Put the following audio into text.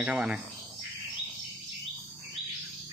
Các bạn này.